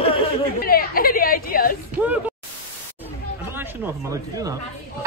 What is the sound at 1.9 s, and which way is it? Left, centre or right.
Speech, centre.